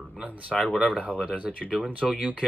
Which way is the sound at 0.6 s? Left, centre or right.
Centre.